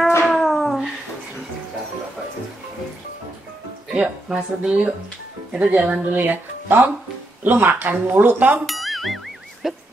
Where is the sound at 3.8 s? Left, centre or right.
Centre.